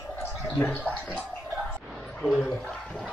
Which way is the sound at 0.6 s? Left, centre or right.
Left.